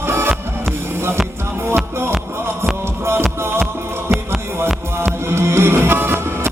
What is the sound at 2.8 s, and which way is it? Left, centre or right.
Music, right.